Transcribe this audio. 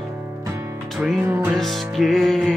Between whiskey.